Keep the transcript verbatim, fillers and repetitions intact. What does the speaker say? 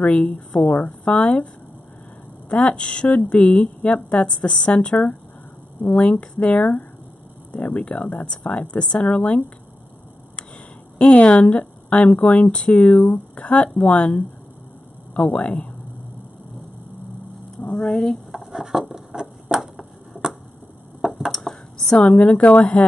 Three, four, five. That should be, yep, that's the center link there. There we go, that's five, the center link. And I'm going to cut one away. Alrighty. So I'm gonna go ahead.